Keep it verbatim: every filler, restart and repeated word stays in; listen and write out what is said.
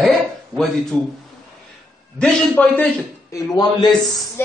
اهي، وادي اتنين. Digit by digit، الواحد less.